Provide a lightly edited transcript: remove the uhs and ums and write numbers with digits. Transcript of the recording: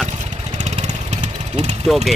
উদ্যোগে।